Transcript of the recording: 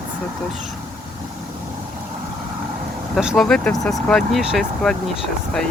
Тож ловити все складніше і складніше стає.